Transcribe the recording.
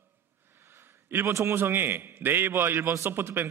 일본 총무성이 네이버와 일본 소프트뱅크